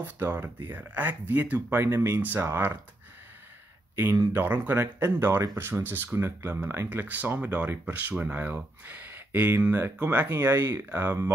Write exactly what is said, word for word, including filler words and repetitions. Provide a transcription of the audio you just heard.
Daardeur. Ek weet hoe pyn 'n mens se hart en daarom kan ek in daardie persoon se skoene klim en eintlik saam met daardie persoon huil. En kom ek en jy um,